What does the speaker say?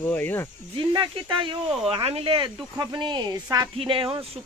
होइन? जिन्दगी त यो हामीले दुःख पनि साथी नै हो, सुख।